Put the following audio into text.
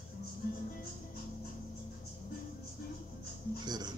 Let her.